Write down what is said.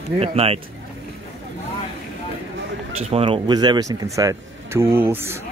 At night. Just wondering with everything inside. Tools.